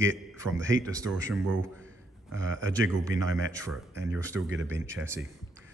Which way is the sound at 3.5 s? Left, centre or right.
Centre.